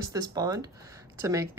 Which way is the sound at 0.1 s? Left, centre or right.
Centre.